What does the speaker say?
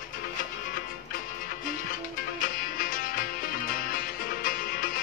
(no speech)